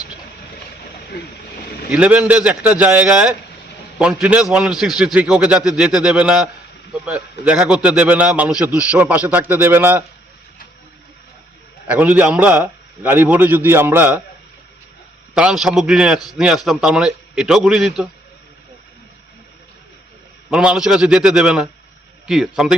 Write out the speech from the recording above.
11 days একটা জায়গায় continuous 163 কাউকে যেতে দেবে না, দেখা করতে দেবে না, মানুষের দুঃসময় পাশে থাকতে দেবে না। এখন যদি আমরা গাড়ি ভরে যদি আমরা ত্রাণ সামগ্রী নিয়ে আসতাম, তার মানে এটাও ঘুরিয়ে দিত, মানে মানুষের কাছে যেতে দেবে না কি সামথিং।